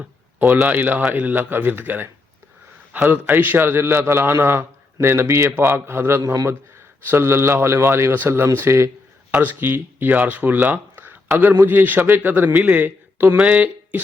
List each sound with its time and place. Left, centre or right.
0.3 s a man's voice: right
3.1 s a man's voice: right
9.3 s a man's voice: right